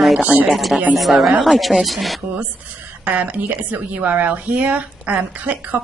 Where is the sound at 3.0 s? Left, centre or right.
Right.